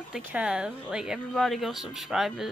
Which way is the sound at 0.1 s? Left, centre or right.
Centre.